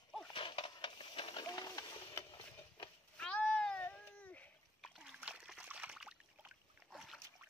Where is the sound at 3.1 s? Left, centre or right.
Centre.